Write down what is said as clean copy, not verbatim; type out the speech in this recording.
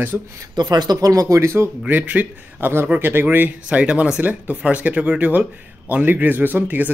তো first of all মই কৈ দিছোঁ, গ্ৰেড 3ত আপোনালোকৰ কেটেগৰী চাৰিটামান আছিলে। তো ফাৰ্ষ্ট কেটেগৰীটো হ'ল অনলি গ্ৰেজুৱেশ্যন, ঠিক আছে।